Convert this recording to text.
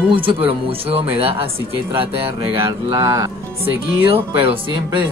Mucho, pero mucho humedad, así que trate de regarla seguido, pero siempre.